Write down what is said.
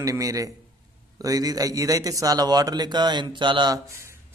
మీరే. సో ఇదైతే చాలా వాటర్ లెక్క అండ్ చాలా.